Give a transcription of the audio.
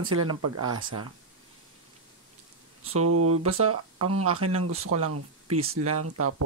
Sila ng pag-asa. So, basta ang akin lang, gusto ko lang peace lang, tapos.